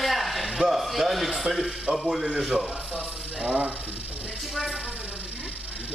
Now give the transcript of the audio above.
Да, Даник стоит, а Боля лежал. А.